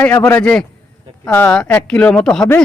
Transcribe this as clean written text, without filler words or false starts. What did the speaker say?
অ্যাভারেজে 1 কিলোর মতো হবে।